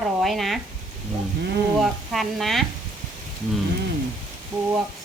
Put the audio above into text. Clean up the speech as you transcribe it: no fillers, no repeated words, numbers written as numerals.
500 นะ บวก 1,000 นะ บวก